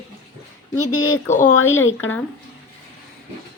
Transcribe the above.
ഇനി ഇതിലേക്ക് ഓയിൽ ഒഴിക്കണം.